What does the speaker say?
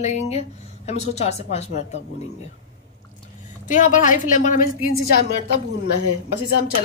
लगेंगे। हम इसको 4 से 5 मिनट तक भूनेंगे। तो यहाँ पर हाई फ्लेम पर हमें 3 से 4 मिनट तक भूनना है। बस इसे हम चला।